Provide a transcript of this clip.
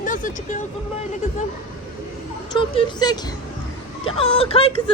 Nasıl çıkıyorsun böyle kızım? Çok yüksek. Aa, kay kızım.